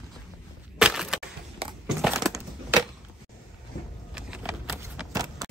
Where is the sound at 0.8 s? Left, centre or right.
Centre.